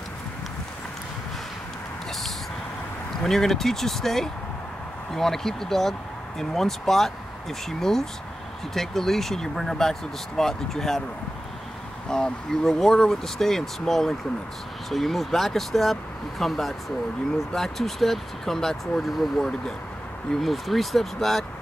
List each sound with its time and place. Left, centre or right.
3.3 s speech: centre
12.1 s speech: centre